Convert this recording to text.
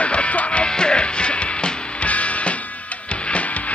Son of a bitch.